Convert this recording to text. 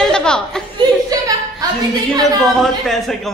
दबाओ। जिंदगी में बहुत पैसा कमा।